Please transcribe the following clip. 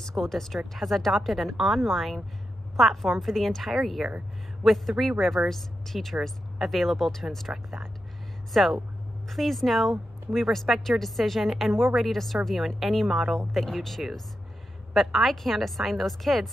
School District has adopted an online platform for the entire year with Three Rivers teachers available to instruct that. So please know we respect your decision and we're ready to serve you in any model that you choose. But I can't assign those kids.